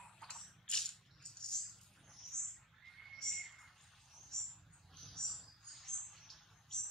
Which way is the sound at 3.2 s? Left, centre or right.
Centre.